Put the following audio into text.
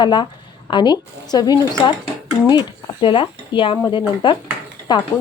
आणि चवीनुसार मीठ आपल्याला यामध्ये नंतर टाकून.